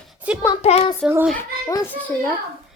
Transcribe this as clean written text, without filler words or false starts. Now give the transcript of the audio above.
Sigma Pencil. O nasıl şey lan?